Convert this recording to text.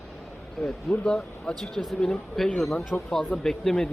Evet, burada açıkçası benim Peugeot'dan çok fazla beklemediğim